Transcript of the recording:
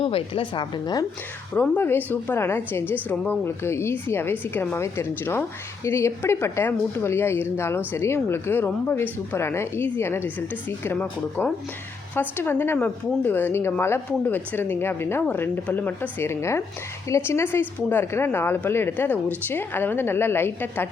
வயிற்றுல சாப்பிடுங்க. ரொம்பவே சூப்பரான சேஞ்சஸ் ரொம்ப உங்களுக்கு ஈஸியாகவே சீக்கிரமாகவே தெரிஞ்சிடும். இது எப்படிப்பட்ட மூட்டு வலியாக இருந்தாலும் சரி, உங்களுக்கு ரொம்பவே சூப்பரான ஈஸியான ரிசல்ட்டு சீக்கிரமாக கொடுக்கும். ஃபஸ்ட்டு வந்து நம்ம பூண்டு, நீங்கள் மலை பூண்டு வச்சுருந்தீங்க அப்படின்னா ஒரு 2 பல் மட்டும் சேருங்க. இல்லை சின்ன சைஸ் பூண்டாக இருக்குன்னா 4 பல் எடுத்து அதை உரித்து அதை வந்து நல்லா லைட்டாக.